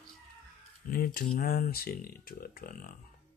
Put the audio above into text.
Ini dengan sini 220.